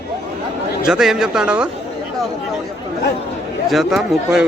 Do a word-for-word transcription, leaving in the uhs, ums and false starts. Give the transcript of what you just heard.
జత ఏం చెప్తాండవు? జత ముప్పై.